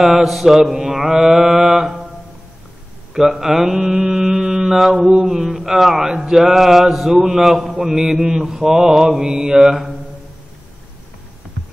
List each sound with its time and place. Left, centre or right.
0.0 s mantra: centre
0.8 s mantra: centre
3.1 s mantra: centre
4.1 s a sound: centre
4.6 s mantra: centre